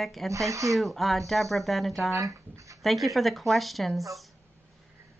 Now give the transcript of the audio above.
And thank you, Deborah Benadon. Thank you for the questions.